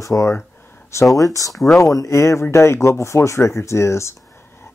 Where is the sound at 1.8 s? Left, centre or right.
Left.